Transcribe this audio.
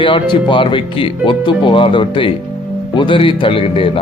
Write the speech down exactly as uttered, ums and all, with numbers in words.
இறையாட்சி பார்வைக்கு ஒத்து போகாதவற்றை உதறி தள்ளுகின்றேனா?